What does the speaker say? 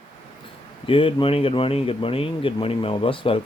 Good morning, good morning, good morning, good morning mga boss. Welcome.